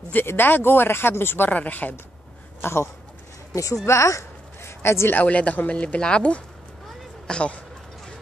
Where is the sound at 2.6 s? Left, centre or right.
Left.